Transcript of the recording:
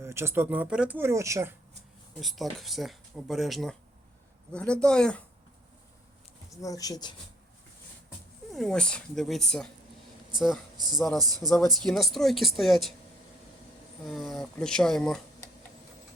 Частотного перетворювача. Ось так все обережно виглядає. Значить, ну і ось дивіться, це зараз заводські настройки стоять. Включаємо.